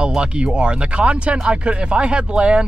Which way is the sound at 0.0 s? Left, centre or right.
Centre.